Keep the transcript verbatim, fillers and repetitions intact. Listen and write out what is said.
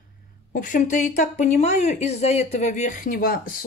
В общем-то, и так понимаю, из-за этого верхнего